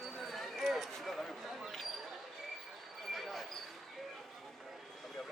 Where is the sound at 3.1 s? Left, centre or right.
Centre.